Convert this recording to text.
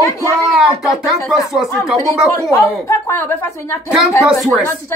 Koraa nka 10 pesewas nka mo bɛko wɔn ho. Ɔmpɛ kwan a ɔbɛfa so nya 10 pesewas.